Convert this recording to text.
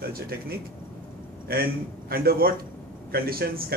Culture technique and under what conditions.